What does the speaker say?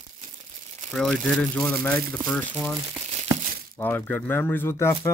Really did enjoy the Meg, the first one. A lot of good memories with that film.